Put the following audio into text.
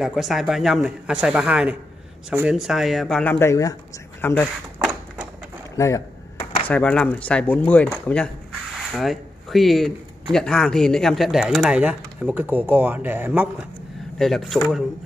Là có size 35 này, size 32 này, xong đến size 35 đây nhá, size 35 đây. Đây ạ, size 35 này, size 40 này các bác nhá. Đấy, khi nhận hàng thì em sẽ để như này nhá, một cái cổ cò để móc này. Đây là cái chỗ.